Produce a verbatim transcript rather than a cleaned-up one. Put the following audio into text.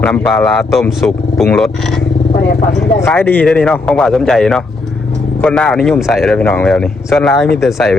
น้ำปลาร้าต้มสุกปรุงรส ขายดีเลยนี่เนาะของป่าสมใจเนาะ คนลาวนิยมใส่เลยพี่น้องแบบนี้ส่วนลาวมีแต่ใส่。